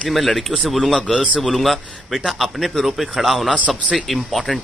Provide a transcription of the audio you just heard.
मैं लड़कियों से बोलूंगा, गर्ल्स से बोलूंगा, बेटा अपने पैरों पे खड़ा होना सबसे इंपॉर्टेंट।